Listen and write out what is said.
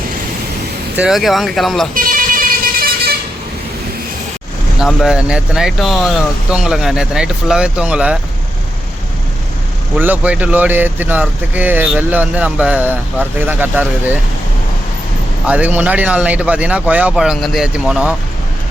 சரி ஓகே, வாங்க கிளம்பலாம். நம்ம நேற்று நைட்டும் தூங்கலைங்க. நேற்று நைட்டு ஃபுல்லாகவே தூங்கலை. உள்ளே போயிட்டு லோடு ஏற்றின்னு வரத்துக்கு வெளில வந்து நம்ம வரத்துக்கு தான் கரெக்டாக இருக்குது. அதுக்கு முன்னாடி நாள் நைட்டு பார்த்தீங்கன்னா கொய்யா பழம் இங்கேருந்து ஏற்றி போனோம்.